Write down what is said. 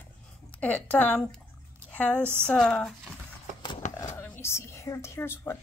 It has, let me see here, here's what